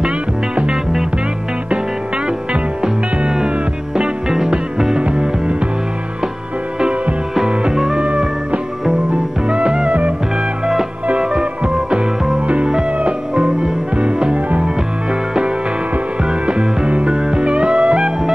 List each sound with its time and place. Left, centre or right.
2.8 s music: right
7.7 s music: centre
8.0 s music: right
11.1 s music: right
16.3 s music: right